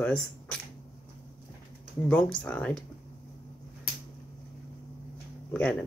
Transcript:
Wrong side. I'm getting a